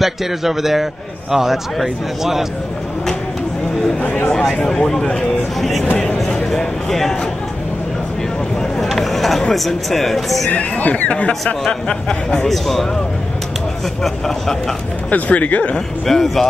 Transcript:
Spectators over there. Oh, that's crazy. That's awesome. That was intense. That was fun. That was fun. That's pretty good, huh? That is awesome.